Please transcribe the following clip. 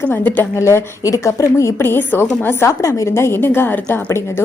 வந்துட்டாங்கல்ல, இதுக்கப்புறமும் இப்படியே சோகமா சாப்பிடாம இருந்தா என்னங்க அர்த்தம் அப்படின்னதும்.